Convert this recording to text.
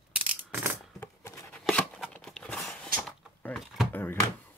Right, there we go.